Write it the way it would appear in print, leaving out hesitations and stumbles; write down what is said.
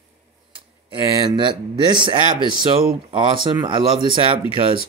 And this app is so awesome. I love this app because